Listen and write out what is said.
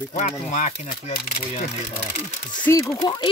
Quatro máquinas aqui, ó, de boiando aí, ó. Cinco com...